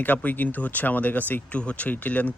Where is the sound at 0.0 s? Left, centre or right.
Left.